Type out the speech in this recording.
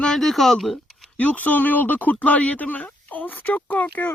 Nerede kaldı? Yoksa onu yolda kurtlar yedi mi? Of, çok korkuyorum.